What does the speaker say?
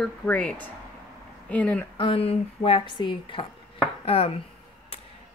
Work great in an unwaxy cup.